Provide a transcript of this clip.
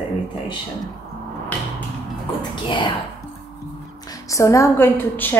Irritation. Good girl. So now I'm going to check.